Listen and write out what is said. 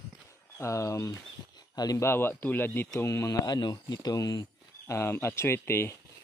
Halimbawa tulad nitong mga ano, nitong atsuete.